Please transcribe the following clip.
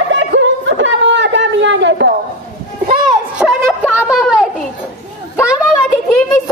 გულწრფელო ადამიანებო, დღეს ჩვენ აქ გამოვედით. გამოვედით იმის.